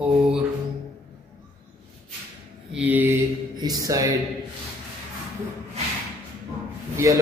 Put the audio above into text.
और ये इस साइड।